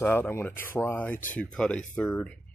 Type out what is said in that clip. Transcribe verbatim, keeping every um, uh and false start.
Out. I'm gonna try to cut a third.